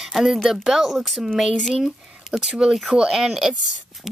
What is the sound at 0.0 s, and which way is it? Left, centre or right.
A woman's voice, centre.